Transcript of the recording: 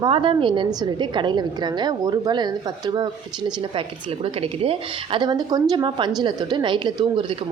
பாதாம் எண்ணெய்னு சொல்லிட்டு கடையில் விற்கிறாங்க. 1 ரூபாயிலேருந்து 10 ரூபா சின்ன சின்ன பேக்கெட்ஸில் கூட கிடைக்குது. அதை வந்து கொஞ்சமாக பஞ்சில் தொட்டு நைட்டில் தூங்குறதுக்கு.